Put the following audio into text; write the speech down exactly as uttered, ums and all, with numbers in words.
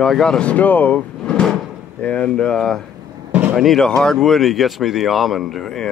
I got a stove, and uh, I need a hardwood, and he gets me the almond.